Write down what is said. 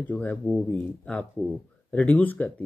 जो है वो भी आपको रिड्यूस करती।